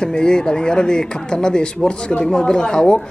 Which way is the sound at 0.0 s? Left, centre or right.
Centre.